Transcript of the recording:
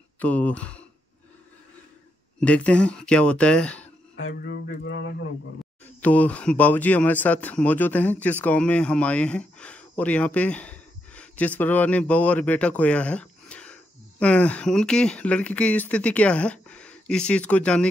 तो देखते हैं क्या होता है। तो बाबूजी हमारे साथ मौजूद हैं जिस गांव में हम आए हैं, और यहाँ पे जिस परिवार ने बहू और बेटा खोया है, उनकी लड़की की स्थिति क्या है, इस चीज़ को जानने।